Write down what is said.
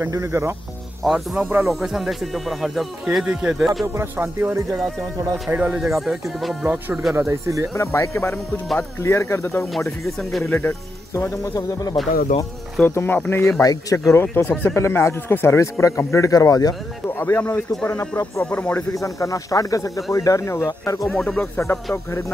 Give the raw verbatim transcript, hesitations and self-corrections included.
Continue कर रहा हूँ। और तुम लोग पूरा लोकेशन देख सकते हो, पूरा हर जगह खेत ही खेत है। यहाँ पे पूरा शांति वाली जगह से हूँ, थोड़ा साइड वाली जगह पे, क्योंकि मैं ब्लॉग शूट कर रहा था इसीलिए। अपने बाइक के बारे में कुछ बात क्लियर कर देता हूँ मॉडिफिकेशन के रिलेटेड। तो मैं तुमको सबसे पहले बता देता हूँ। तो तुम अपने ये बाइक चेक करो। तो सबसे पहले मैं आज उसको सर्विस पूरा कंप्लीट करवा दिया। तो अभी हम लोग इसके ऊपर ना पूरा प्रॉपर मॉडिफिकेशन करना स्टार्ट कर सकते हैं, कोई डर नहीं होगा। मेरे को मोटो ब्लॉग सेटअप तो खरीदना।